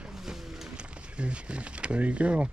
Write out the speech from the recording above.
2, 3. There you go.